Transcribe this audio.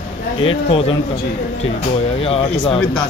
8000 का। जी। ठीक हो गया, ये 8000। इसमें भी 10।